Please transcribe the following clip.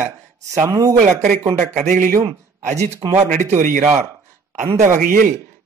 சமூக அக்கறை கொண்ட கதைகளிலும் அஜித்குமார் நடித்து வருகிறார். அந்த வகையில்.